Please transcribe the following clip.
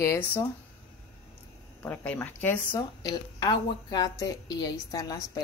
Queso, por acá hay más queso, el aguacate y ahí están las